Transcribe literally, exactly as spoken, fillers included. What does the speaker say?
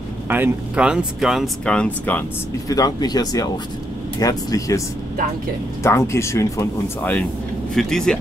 Ein ganz, ganz, ganz, ganz, ich bedanke mich ja sehr oft, herzliches Danke. Dankeschön von uns allen für diese